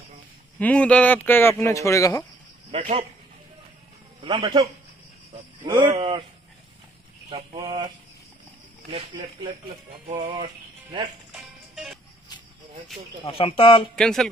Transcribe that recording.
मुंह दर्द करेगा, अपने छोड़ेगा हो। बैठो प्रधान, बैठो। शाबाश, शाबाश, clap, clap, clap, clap, शाबाश। नेक्स्ट। हाँ, समतल। कैंसिल।